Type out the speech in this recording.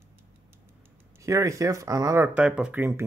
Here I have another type of crimping.